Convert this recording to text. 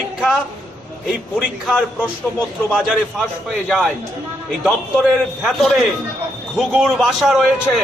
এই পরীক্ষার প্রশ্নপত্র বাজারে ফাঁস হয়ে যায়। এই দপ্তরের ভেতরে ঘুঘুর বাসা রয়েছে।